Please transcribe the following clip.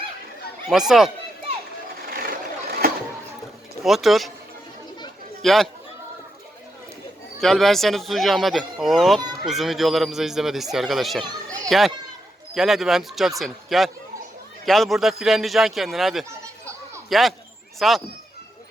Masal. Otur. Gel. Gel, ben seni tutacağım hadi. Hop. Uzun videolarımızı izleme de istiyor arkadaşlar. Gel. Gel hadi, ben tutacağım seni. Gel. Gel, burada frenleyeceksin kendini hadi. Gel. Sal.